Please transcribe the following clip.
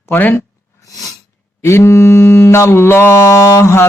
পড়েন, ইন্নাল্লাহা।